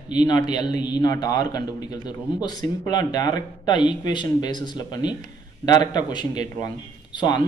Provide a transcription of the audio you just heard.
E naught L, E naught R கண்டுபிடிக்கிறது ரொம்ப சிம்பிளாக டேரெக்டாக ஈக்குவேஷன் பேசிஸில் பண்ணி டேரெக்டாக கொஷின் கேட்டுருவாங்க. ஸோ அந்த